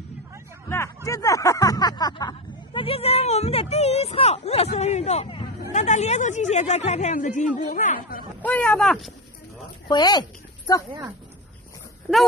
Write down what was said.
来，就这，这就是我们的第一场热身运动。那咱连着几天再看看我们的进步哈。会呀吧？会，走。那。